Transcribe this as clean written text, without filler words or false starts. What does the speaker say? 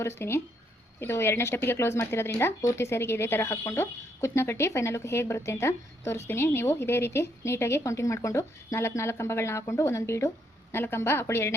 ತೋರಿಸ್ತೀನಿ. ಇದು ಎರಡನೇ ಸ್ಟೆಪ್ಪಿಗೆ ಕ್ಲೋಸ್ ಮಾಡ್ತಿರೋದ್ರಿಂದ ಪೂರ್ತಿ ಸ್ಯಾರಿಗೆ ಇದೇ ಥರ ಹಾಕ್ಕೊಂಡು ಕುಚ್ಚನ್ನ ಕಟ್ಟಿ ಫೈನಲ್ ಲುಕ್ ಹೇಗೆ ಬರುತ್ತೆ ಅಂತ ತೋರಿಸ್ತೀನಿ. ನೀವು ಇದೇ ರೀತಿ ನೀಟಾಗಿ ಕೌಂಟಿಂಗ್ ಮಾಡಿಕೊಂಡು ನಾಲ್ಕು ನಾಲ್ಕು ಕಂಬಗಳನ್ನ ಹಾಕ್ಕೊಂಡು ಒಂದೊಂದು ಬೀಡು ನಾಲ್ಕು ಕಂಬ ಹಾಕೊಳ್ಳಿ. ಎರಡನೇ.